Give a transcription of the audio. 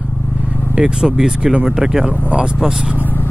120 kilometre के आसपास।